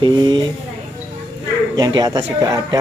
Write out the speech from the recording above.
Yang di atas juga ada.